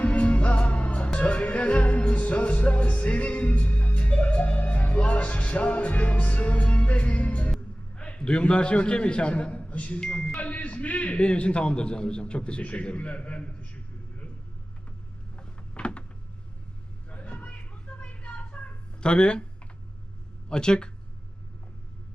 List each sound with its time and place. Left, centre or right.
0.0 s music: left
7.9 s a man's voice: left
10.0 s a man's voice: left
10.4 s a man's voice: left
15.4 s a sound: left
17.4 s a sound: left
20.5 s a man's voice: left